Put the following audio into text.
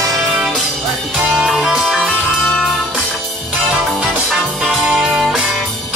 (no speech)